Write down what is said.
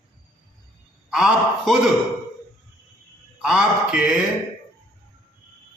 आप खुद आपके।